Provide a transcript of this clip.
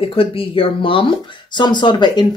It could be your mom, some sort of an